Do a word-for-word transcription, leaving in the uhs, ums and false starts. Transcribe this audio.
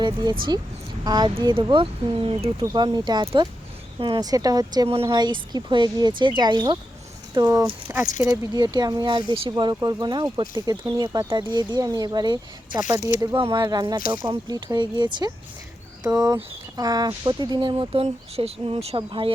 দিয়েছি। আর দিয়ে দেবো দু টুপা মিঠা আতর, সেটা হচ্ছে মনে হয় স্কিপ হয়ে গিয়েছে, যাই হোক। তো আজকের এই ভিডিওটি আমি আর বেশি বড় করব না। উপর থেকে ধনিয়া পাতা দিয়ে দিয়ে আমি এবারে চাপা দিয়ে দেবো। আমার রান্নাটাও কমপ্লিট হয়ে গিয়েছে। তো প্রতিদিনের মতন সে সব ভাই।